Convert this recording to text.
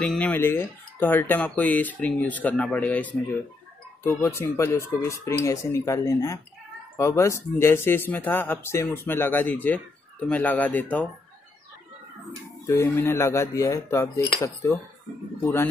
Spring नहीं मिलेगी तो हर टाइम आपको ये स्प्रिंग यूज़ करना पड़ेगा इसमें जो है। तो बहुत सिंपल है, उसको भी स्प्रिंग ऐसे निकाल लेना है और बस जैसे इसमें था अब सेम उसमें लगा दीजिए। तो मैं लगा देता हूँ। तो ये मैंने लगा दिया है, तो आप देख सकते हो पुराने।